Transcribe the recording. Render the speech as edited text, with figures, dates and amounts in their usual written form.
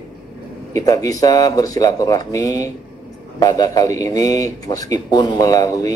Kita bisa bersilaturahmi pada kali ini meskipun melalui